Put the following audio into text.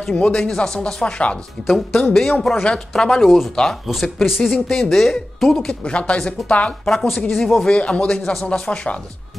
De modernização das fachadas. Então também é um projeto trabalhoso, tá? Você precisa entender tudo que já está executado para conseguir desenvolver a modernização das fachadas.